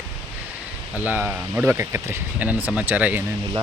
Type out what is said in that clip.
ಎಲ್ಲ ನೋಡ್ಬೇಕಾಕತ್ರಿ, ಏನೇನು ಸಮಾಚಾರ, ಏನೇನಿಲ್ಲ.